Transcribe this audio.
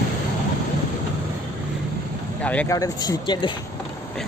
അവരൊക്കെ അവിടെ ചിരിക്കണ്ട്.